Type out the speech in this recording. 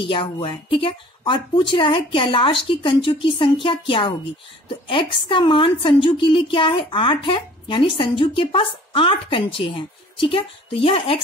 दिया हुआ है, ठीक है, और पूछ रहा है कैलाश की कंचों की संख्या क्या होगी। तो x का मान संजू के लिए क्या है, 8 है, यानी संजू के पास 8 कंचे हैं, ठीक है। तो यह x